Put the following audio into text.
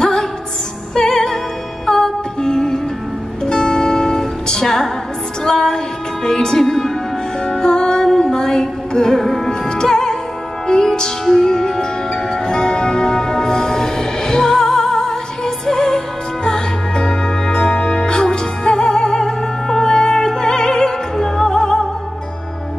Lights will appear just like they do on my birthday each year. What is it like out there where they glow?